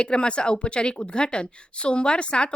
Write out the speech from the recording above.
कार्यक्रमाचं औपचारिक उद्घाटन सोमवार 7.